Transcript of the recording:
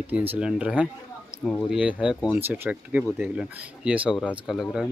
3 cylinder है। और ये है कौन से ट्रैक्टर के वो देख लेना। ये स्वराज का लग रहा है।